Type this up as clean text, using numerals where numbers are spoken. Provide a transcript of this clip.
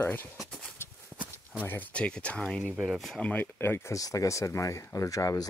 All right. I might have to take a tiny bit of, I might, because like I said, my other job is